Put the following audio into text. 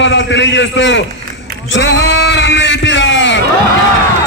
తెలియజేస్తూ జోహార్ అన్న ఎన్టీఆర్.